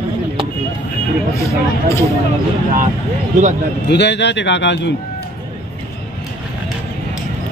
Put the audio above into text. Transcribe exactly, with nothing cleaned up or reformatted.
दुधाचे जाते काका अजून.